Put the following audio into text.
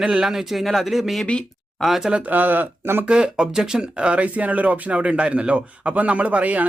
അല്ലാന്ന് വെച്ച് കഴിഞ്ഞാൽ അതിൽ മേ ബി ചില നമുക്ക് ഒബ്ജക്ഷൻ റൈസ് ചെയ്യാനുള്ള ഒരു ഓപ്ഷൻ അവിടെ ഉണ്ടായിരുന്നല്ലോ. അപ്പം നമ്മൾ പറയുകയാണ്.